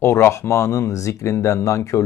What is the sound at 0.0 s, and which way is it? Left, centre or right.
Speech, left.